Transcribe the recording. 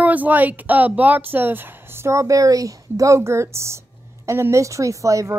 There was like a box of strawberry Go-Gurts and a mystery flavor.